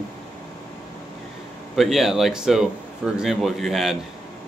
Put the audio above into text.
But yeah, like, so, for example, if you had